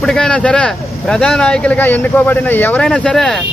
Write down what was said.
ఇప్పటికైనా సరే ప్రజానాయకులుగా ఎన్నుకోబడిన ఎవరైనా సరే.